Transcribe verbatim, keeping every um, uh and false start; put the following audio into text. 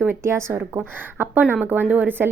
வித்தியாசம் இருக்கும். அப்போ நமக்கு வந்து ஒரு.